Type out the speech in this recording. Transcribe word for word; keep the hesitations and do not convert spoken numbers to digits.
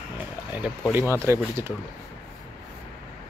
അതിന്റെ പൊടി മാത്രമേ പിടിച്ചിട്ടുള്ളൂ.